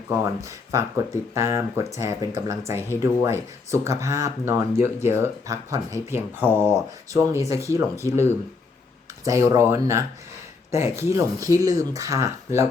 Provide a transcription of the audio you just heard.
กร ฝากกดติดตามกดแชร์เป็นกำลังใจให้ด้วย สุขภาพนอนเยอะๆ พักผ่อนให้เพียงพอ ช่วงนี้จะขี้หลงขี้ลืม ใจร้อนนะ แต่ขี้หลงขี้ลืมค่ะแล้ว